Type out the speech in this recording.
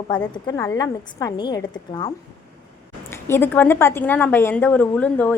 பதத்துக்கு நல்லா மிக்ஸ் பண்ணி எடுத்துக்கலாம். இதுக்கு வந்து பார்த்திங்கன்னா நம்ம எந்த ஒரு உளுந்தோ